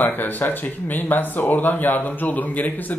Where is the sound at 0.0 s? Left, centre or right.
Left.